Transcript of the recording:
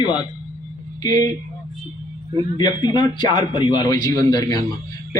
વાત કે વ્યક્તિના ચાર પરિવાર હોય જીવન દરમિયાનમાં.